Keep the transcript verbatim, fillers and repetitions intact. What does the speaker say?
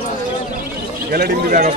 গেলে ডিম দিবে।